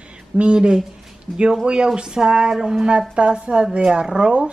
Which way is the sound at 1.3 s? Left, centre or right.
Left.